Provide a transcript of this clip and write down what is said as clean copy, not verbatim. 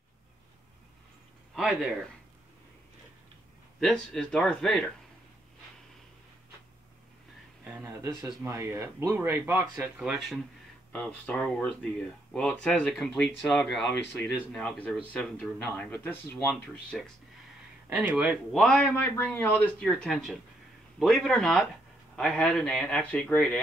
Hi there. This is Darth Vader. And this is my Blu-ray box set collection of Star Wars. Well, it says a complete saga. Obviously it isn't now because there was 7 through 9, but this is 1 through 6. Anyway, why am I bringing all this to your attention? Believe it or not, I had an aunt, actually a great aunt,